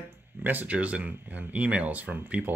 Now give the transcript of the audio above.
Messages and emails from people.